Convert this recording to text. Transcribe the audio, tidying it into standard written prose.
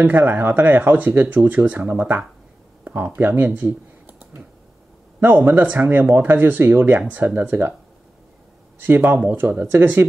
分开来哈，大概有好几个足球场那么大，啊，表面积。那我们的肠黏膜它就是由两层的这个细胞膜做的，这个细。